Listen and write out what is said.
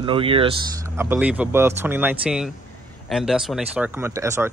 New Year's, I believe, above 2019, and that's when they start coming to SRT.